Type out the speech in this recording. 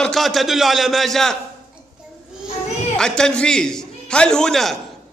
زرقاء تدل على ماذا؟ التنفيذ. هل هنا؟